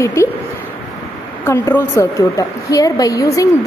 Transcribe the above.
control circuit. Here by using